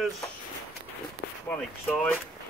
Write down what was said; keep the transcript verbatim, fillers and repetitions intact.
One each side.